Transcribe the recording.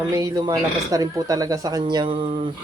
May lumalabas na rin po talaga sa kanyang